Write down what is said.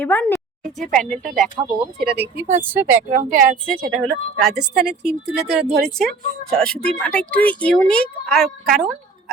এবার যে প্যান্ডেলটা দেখাবো সেটা দেখতেই পাচ্ছ ব্যাকগ্রাউন্ডে আছে, সেটা হলো রাজস্থানের থিম তুলে ধরেছে। সরস্বতী মাটা একটু ইউনিক, আর কারণ।